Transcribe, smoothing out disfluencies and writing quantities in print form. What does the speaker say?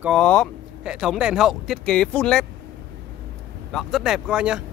Có hệ thống đèn hậu thiết kế full LED. Đó, rất đẹp các bác nhá.